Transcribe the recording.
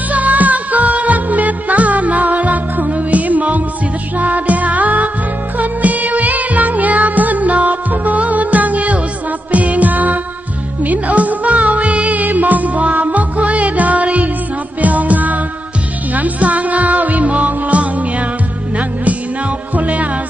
ကိုရက်မေတ္တာနဝ်ꩻ ရက်ခွန်ဝီမောင်သီတဖြာꩻဒျာႏ ခွန်နီဝီလင်ယာမွန်းနဝ်ꩻ ဖူးမွူးနင်ꩻယိုသပေငါ မိဉ်ႏအုံဗာႏဝီမောင်ဗွာ မော့ခွေဒေါ်ရီသပျော်ငါ ငမ်းသငါဝီမောင်လောင်ယာ နင်ꩻနီနဝ်ꩻခိုလျာ